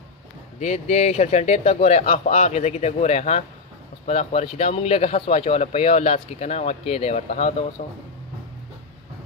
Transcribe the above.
دې شلشنټې ته ګوره، اخو هغې ځای ته ګوره. ها، اوس په دا خوره شي. دا مونږ لږه هڅ واچوله په یو لاس کې که نه، وکې دی ورته. ها، ته اوس.